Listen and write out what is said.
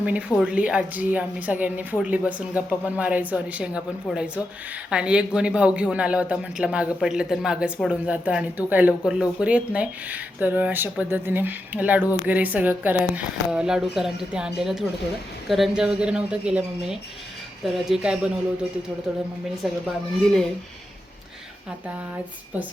मम्मीने फोडली, आजी, आम्ही सगळ्यांनी फोडली. बसून गप्पा पण मारायचो आणि शेंगा पण फोडायचो. आणि एक गोणी भाऊ घेऊन आला होता. म्हटलं मागं पडलं तर मागंच पडून जातं आणि तू काय लवकर लवकर येत नाही. तर अशा पद्धतीने लाडू वगैरे सगळं लाडू करंजा ते आणलेलं थोडं थोडं. करंजा वगैरे नव्हतं केलं मम्मीने, तर जे काय बनवलं होतं ते थोडं थोडं मम्मीने सगळं बांधून दिले. आता आजपासून.